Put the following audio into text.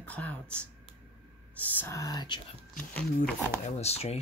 Clouds. Such a beautiful illustration.